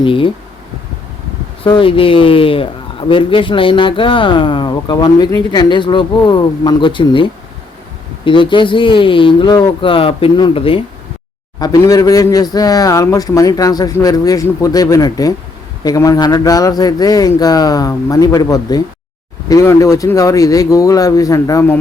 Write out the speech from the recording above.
So ఇది verification అయినాక ఒక 1 వీక్ నుంచి 10 డేస్ లోపు మనకు వచ్చింది. ఇది వచ్చేసి ఇందులో ఒక పిన్ ఉంటుంది. ఆ పిన్ వెరిఫికేషన్ చేస్తే almost money transaction verification పూర్తయిపోయినట్టే. ఇక మనకి $100 అయితే ఇంకా మనీ పడిపోద్ది. ఇదిగోండి, వచ్చిన కవర్ ఇదే. గూగుల్ ఆఫీస్ అంట.